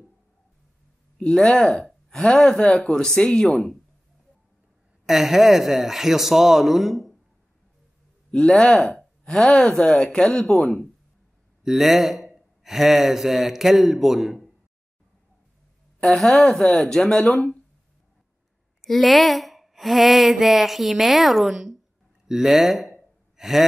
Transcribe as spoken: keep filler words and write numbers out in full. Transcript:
لا، هذا كرسي. أهذا حصان؟ لا، هذا كلب. لا، هذا كلب. أهذا جمل؟ لا، هذا حمار. لا.